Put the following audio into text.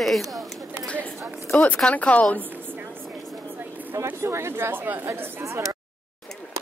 Oh, it's kind of cold. I'm actually wearing a dress, but I just put the sweater.